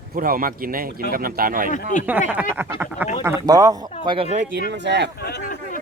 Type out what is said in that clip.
ผู้เฒ่ามักกินแน่กินกับน้ำตาลหน่อย บ่ข่อยก็เคยกินมันแซ่บ